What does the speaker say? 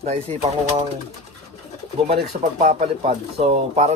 Naisipan ko ngang bumalik sa pagpapalipad. So para